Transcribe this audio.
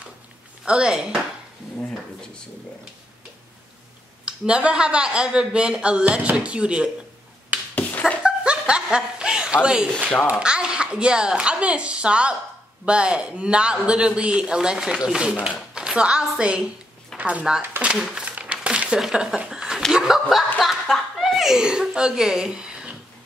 Okay. My head itches so bad. Never have I ever been electrocuted. Wait. I've been shocked. Yeah, I've been shocked, but not literally electrocuted. Not. So I'll say I'm not. Okay.